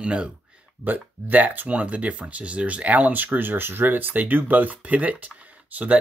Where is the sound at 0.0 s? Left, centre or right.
Centre.